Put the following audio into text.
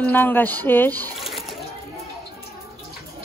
নাঙ্গা শেষ।